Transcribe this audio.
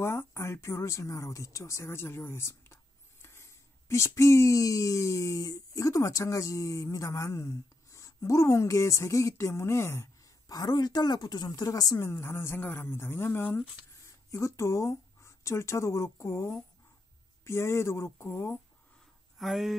RPO를 설명하라고 되어 있죠. 세 가지 알려드리겠습니다. BCP 이것도 마찬가지입니다만 물어본 게 세 개이기 때문에 바로 1단락부터 좀 들어갔으면 하는 생각을 합니다. 왜냐하면 이것도 절차도 그렇고 BIA도 그렇고 R.